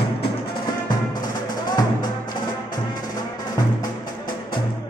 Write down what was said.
(no speech)